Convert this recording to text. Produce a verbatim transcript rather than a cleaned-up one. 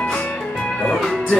Und